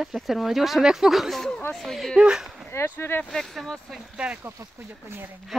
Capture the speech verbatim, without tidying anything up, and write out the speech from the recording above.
Reflexem van, gyorsan megfogom. Az, hogy első reflexem az, hogy belekapaszkodjak a nyeregbe.